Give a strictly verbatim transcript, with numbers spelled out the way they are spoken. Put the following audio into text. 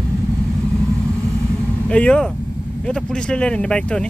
ए यो यो त पुलिसले लिएर हिँड्ने बाइक त हो नि।